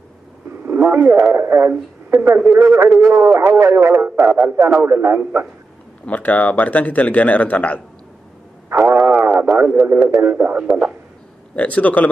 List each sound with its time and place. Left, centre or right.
0.7 s speech: right
4.2 s speech: right
6.0 s speech: left
8.6 s radio: right
10.2 s speech: right
11.5 s speech: left